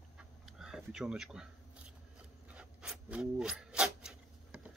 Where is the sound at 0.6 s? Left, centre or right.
Centre.